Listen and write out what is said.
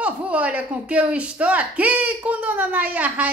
Povo, olha com que eu estou aqui com Dona Naia.